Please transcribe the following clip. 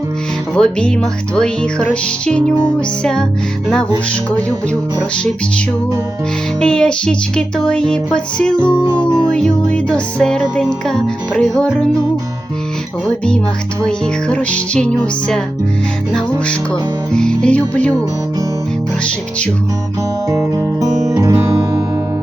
В обіймах твоїх розчинюся, на вушко люблю прошепчу, я щічки твої поцілую і до серденька пригорну. В обіймах твоїх розчинюся, на вушко люблю прошепчу.